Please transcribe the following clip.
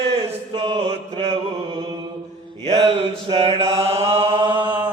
ಸ್ತೋತ್ರವು L Shaddai.